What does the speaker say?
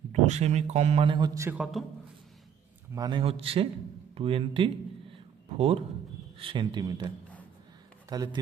2 semi কম মানে হচ্ছে কত? মানে হচ্ছে 24 সেন্টিমিটার। তাহলে।